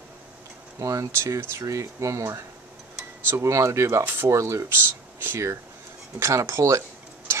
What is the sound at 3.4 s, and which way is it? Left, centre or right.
Speech, right.